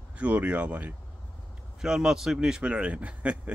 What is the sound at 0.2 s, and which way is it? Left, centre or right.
Speech, centre.